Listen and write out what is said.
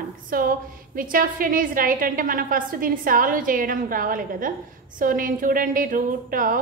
So which option is right అంటే మనం first దీన్ని సాల్వ్ చేయడం రావాలి కదా. సో నేను చూడండి రూట్ ఆఫ్.